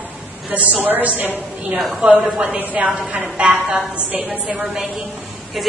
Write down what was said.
the source and, you know, a quote of what they found to kind of back up the statements they were making. Because